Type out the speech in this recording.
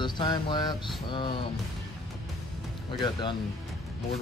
This time lapse, we got done more than